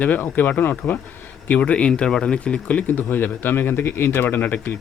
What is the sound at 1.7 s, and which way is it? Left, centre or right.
Speech, centre.